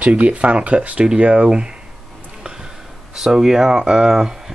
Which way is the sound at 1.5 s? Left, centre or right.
Right.